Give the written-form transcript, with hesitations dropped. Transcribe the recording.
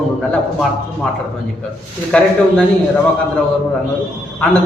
ఉండాలి, అప్పుడు మాట్లాడతామని చెప్పారు. ఇది కరెక్ట్ ఉందని రమాకాంతరావు గారు కూడా అన్నారు. అన్న.